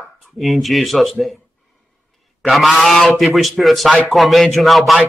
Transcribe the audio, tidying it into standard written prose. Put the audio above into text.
In Jesus' name. Come out, evil spirits. I command you now by